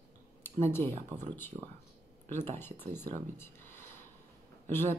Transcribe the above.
Nadzieja powróciła, że da się coś zrobić. Że